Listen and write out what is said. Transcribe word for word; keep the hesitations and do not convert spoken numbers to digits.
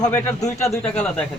হবে এটার দুইটা দুইটা কালার দেখেন।